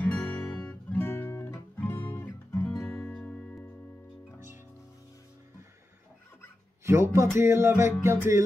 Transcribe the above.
Jobbat hela veckan till.